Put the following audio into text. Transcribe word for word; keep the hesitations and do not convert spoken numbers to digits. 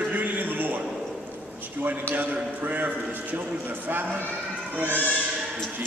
Of unity in the Lord. Let's join together in prayer for these children and their families. Pray in Jesus.